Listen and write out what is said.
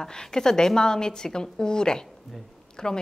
그래서 내 마음이 지금 우울해. 네. 그러면